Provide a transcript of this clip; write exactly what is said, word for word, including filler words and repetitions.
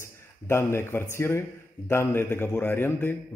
Данные квартиры, данные договора аренды.